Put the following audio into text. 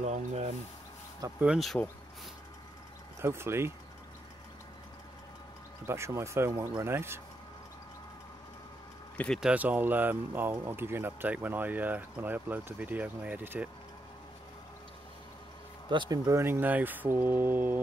Long that burns for. Hopefully the battery on my phone won't run out. If it does, I'll give you an update when I upload the video, when I edit it. That's been burning now for